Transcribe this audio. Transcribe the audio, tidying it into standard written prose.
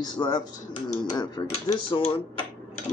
Left, and after I get this on,